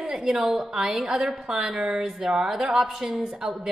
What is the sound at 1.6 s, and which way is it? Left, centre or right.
A woman's voice, centre.